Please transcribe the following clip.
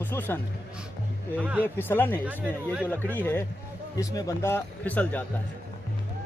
खुसूसन ये फिसलन है इसमें, ये जो लकड़ी है इसमें बंदा फिसल जाता है।